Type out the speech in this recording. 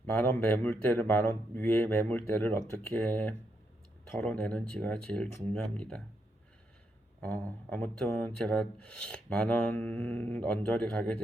10,000원 매물대를 10,000원 위에 매물대를 어떻게 털어내는지가 제일 중요합니다. 아무튼 제가 10,000원 언저리 가게.